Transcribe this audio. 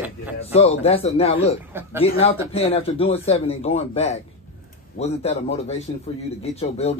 So that's a, now look, getting out the pen after doing 7 and going back, wasn't that a motivation for you to get your building?